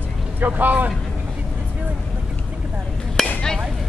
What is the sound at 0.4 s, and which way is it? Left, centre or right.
Speech, right.